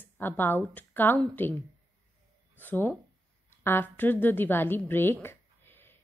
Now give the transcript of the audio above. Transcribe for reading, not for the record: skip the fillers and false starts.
About counting. So, after the Diwali break,